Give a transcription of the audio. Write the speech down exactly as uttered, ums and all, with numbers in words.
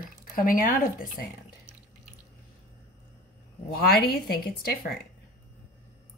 Coming out of the sand. Why do you think it's different?